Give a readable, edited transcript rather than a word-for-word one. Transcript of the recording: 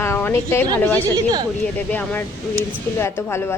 অনেকটাই ভালোবাসা দিয়ে ভরিয়ে দেবে। আমার রিলসগুলো এত ভালোবাসা।